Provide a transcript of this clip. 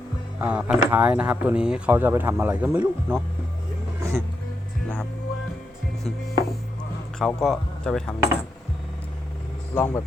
พันท้ายนะครับ ตัวนี้เขาจะไปทำอะไรก็ไม่รู้เนาะ นะครับ เขาก็จะไปทำอย่างนี้ครับ ลองแบบ